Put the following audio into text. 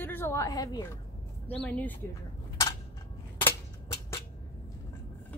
Scooter's a lot heavier than my new scooter.